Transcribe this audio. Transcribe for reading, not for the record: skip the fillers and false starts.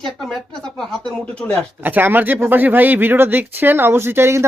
একটা ম্যাট্রেস আপনার হাতের মুঠে চলে আসছে। আচ্ছা, আমার যে প্রবাসী ভাই এই ভিডিওটা দেখছেন অবশ্যই চাইলে কিন্তু।